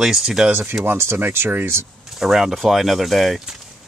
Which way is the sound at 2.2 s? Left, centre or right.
Centre.